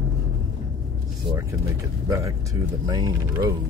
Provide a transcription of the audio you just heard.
So I can make it back to the main road.